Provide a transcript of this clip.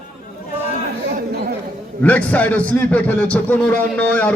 Leg সাইডে স্লিপে খেলেছে, কোনো রান নয়। আর।